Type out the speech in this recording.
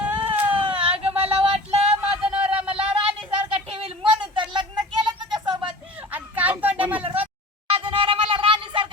अगं, मला वाटलं माझा नवरा मला राणीसारखा ठेवील, म्हणून तर लग्न केलं तुझ्यासोबत. आणि काय तोंड मला रोज माझा नवरा मला राणीसारखा.